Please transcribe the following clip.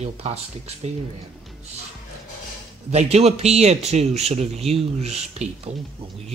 Your past experience. They do appear to sort of use people, or